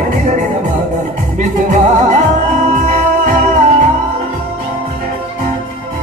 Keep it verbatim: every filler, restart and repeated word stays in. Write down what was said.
मितवा।